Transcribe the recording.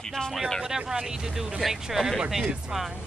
Down there, whatever I need to do to make sure everything is fine.